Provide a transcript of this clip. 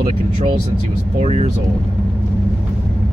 To control since he was 4 years old.